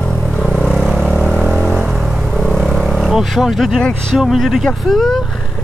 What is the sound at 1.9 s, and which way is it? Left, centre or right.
Music, centre.